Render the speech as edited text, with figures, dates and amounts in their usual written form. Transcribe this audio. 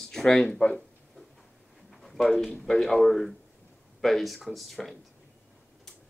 Constrained by our base constraint.